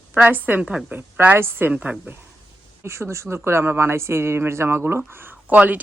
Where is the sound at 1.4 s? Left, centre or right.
Right.